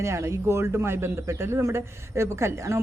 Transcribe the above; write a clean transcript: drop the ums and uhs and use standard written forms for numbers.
ഈ ഗോൾഡുമായി ബന്ധപ്പെട്ട് അല്ലെങ്കിൽ നമ്മുടെ ഇപ്പോൾ കല്യാണവുമായി.